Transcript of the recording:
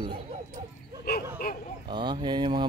Oh, yan yung mga